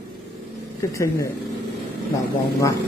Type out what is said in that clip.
တစ်ထိတ်နဲ့နောက်ပေါင်း5။